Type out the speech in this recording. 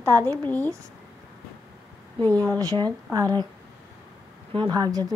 बता दें प्लीज़। नहीं आ रहा, शायद आ रहा है। मैं भाग जाता हूँ।